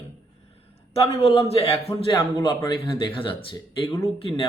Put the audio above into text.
তো আমি বললাম যে এখন যে আমগুলো আপনার এখানে দেখা যাচ্ছে এগুলো কি?